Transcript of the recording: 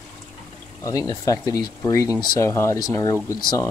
I think the fact that he's breathing so hard isn't a real good sign.